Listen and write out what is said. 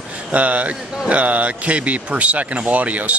KB per second of audio.